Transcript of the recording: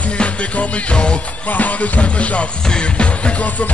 They call me Jones. My heart is like a shark's fin because of.